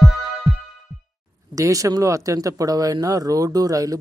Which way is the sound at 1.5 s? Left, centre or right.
Right.